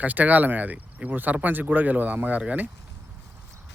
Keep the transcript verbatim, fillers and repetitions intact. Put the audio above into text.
కష్టకాలమే అది. ఇప్పుడు సర్పంచ్కి కూడా గెలవదు అమ్మగారు కానీ.